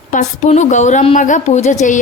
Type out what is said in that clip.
పసుపును గౌరమ్మగా పూజ చేయాలి.